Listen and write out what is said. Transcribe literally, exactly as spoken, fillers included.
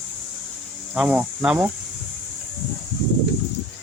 নামো নামো।